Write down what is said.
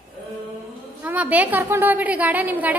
ಅಮ್ಮ ಬೇಗ ಕರ್ಕೊಂಡು ಹೋಗ್ಬಿಡ್ರಿ ಗಾಡಿ, ನಿಮ್ಮ ಗಾಡಿ.